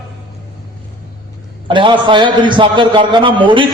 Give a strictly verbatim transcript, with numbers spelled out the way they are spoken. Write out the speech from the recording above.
आणि हा सह्याद्री साखर कारखाना मोडीत.